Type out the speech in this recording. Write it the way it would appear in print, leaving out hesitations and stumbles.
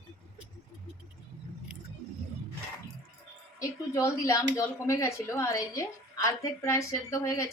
একটু জল দিলাম, জল কমে গেছিলো। আর এই যে অর্ধেক প্রায় সেদ্ধ হয়ে গেছে।